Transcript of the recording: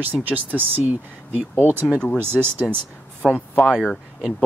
Interesting just to see the ultimate resistance from fire in both.